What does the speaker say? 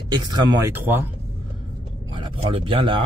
Extrêmement étroit. Voilà, prends-le bien là.